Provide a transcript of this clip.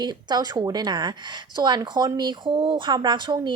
เจ้าชู้ด้วยนะ ส่วนคนมีคู่ความรักช่วงนี้